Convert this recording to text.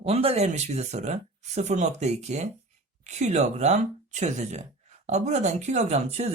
Onu da vermiş bize soru. 0.2 kilogram çözücü. Buradan kilogram çözücü.